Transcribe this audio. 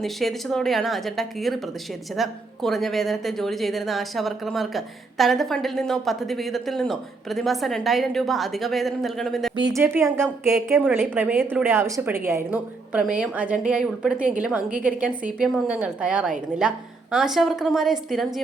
നിഷേധിച്ചതോടെയാണ് agenda കീറി പ്രതിഷേധിച്ചത്. കുറഞ്ഞ വേതനത്തിൽ ജോലി ചെയ്തിരുന്ന ആശാവർക്കർമാർക്ക് തനത് ഫണ്ടിൽ നിന്നോ പദ്ധതി വിഹിതത്തിൽ നിന്നോ പ്രതിമാസം 2000 രൂപ അധിക വേതനം നൽകണമെന്ന് ബിജെപി അംഗം കെ കെ മുരളി പ്രമേയത്തിലൂടെ ആവശ്യപ്പെടുകയായിരുന്നു. പ്രമേയം അജണ്ടയായി ഉൾപ്പെടുത്തിയെങ്കിലും അംഗീകരിക്കാൻ സിപിഎം അംഗങ്ങൾ തയ്യാറായിരുന്നില്ല. ആശാവർക്കർമാരെ സ്ഥിരം.